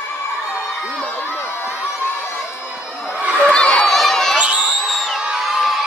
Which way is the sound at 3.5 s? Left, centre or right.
Centre.